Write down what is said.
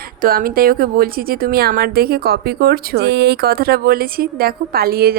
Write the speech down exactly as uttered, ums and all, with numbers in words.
তো আমি তাই ওকে বলছি যে তুমি আমার দেখে কপি করছো। যে এই কথাটা বলেছি, দেখো পালিয়ে।